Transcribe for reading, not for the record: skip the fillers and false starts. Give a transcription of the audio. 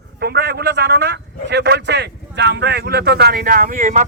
তোমরা এগুলো জানো না? সে বলছে যে আমরা এগুলো তো জানি না, আমি এই।